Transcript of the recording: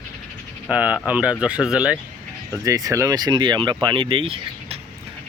আমরা যশোর জেলায় যে সেলো মেশিন দিয়ে আমরা পানি দেই।